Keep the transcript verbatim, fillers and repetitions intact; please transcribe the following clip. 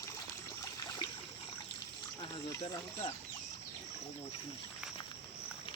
আহা তেরা হুতা।